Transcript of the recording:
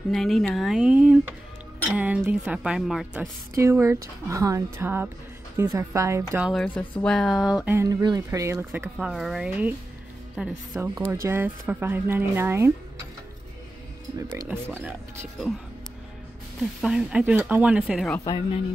$9.99. And these are by Martha Stewart on top. These are $5 as well, and really pretty. It looks like a flower, right? That is so gorgeous for $5.99. Let me bring this one up too. They're five. I want to say they're all $5.99.